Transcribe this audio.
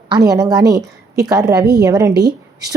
అని అనగానే ఇక రవి ఎవరండి?